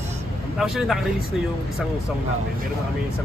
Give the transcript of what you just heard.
Actually, naka-release na yung isang song namin. Meron na kami isang